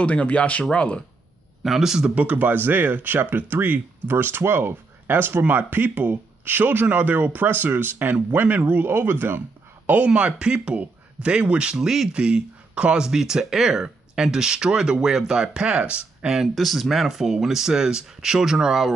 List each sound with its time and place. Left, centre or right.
0.0 s speech: left
1.6 s speech: centre
2.1 s speech: right
5.5 s speech: right
10.0 s speech: right
11.8 s speech: centre
12.1 s speech: right
16.5 s speech: centre